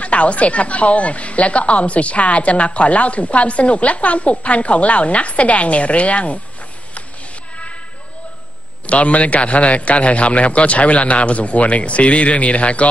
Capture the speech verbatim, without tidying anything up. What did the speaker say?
เต๋าเศรษฐพงศ์และก็ออมสุชาจะมาขอเล่าถึงความสนุกและความผูกพันของเหล่านักแสดงในเรื่อง ตอนบรรยากาศการถ่ายทำนะครับก็ใช้เวลานานพอสมควรในซีรีส์เรื่องนี้นะฮะก็